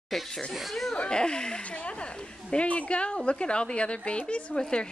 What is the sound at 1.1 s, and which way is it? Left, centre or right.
Speech, centre.